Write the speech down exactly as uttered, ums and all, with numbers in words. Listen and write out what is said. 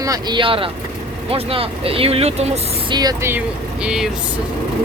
І яра. Можна і в лютому сіяти, і в, і в, с-